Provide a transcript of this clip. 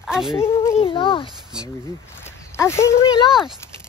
I think we lost. I think we lost.